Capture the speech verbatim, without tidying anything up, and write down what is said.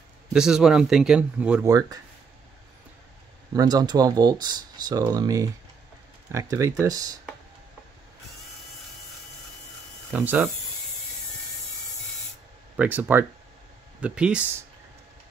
This is what I'm thinking would work. Runs on twelve volts, so let me activate this. Comes up, breaks apart the piece.